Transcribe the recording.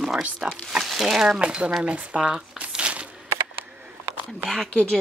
More stuff back there, my Glimmermist box and packages.